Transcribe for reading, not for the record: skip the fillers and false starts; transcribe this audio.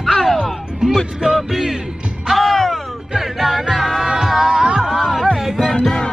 मुझको भी।